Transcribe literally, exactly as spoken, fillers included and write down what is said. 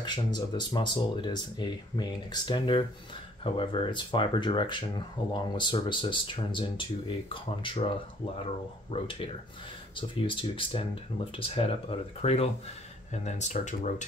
Sections of this muscle, it is a main extender. However, its fiber direction along with cervicis turns into a contralateral rotator. So if he was to extend and lift his head up out of the cradle and then start to rotate.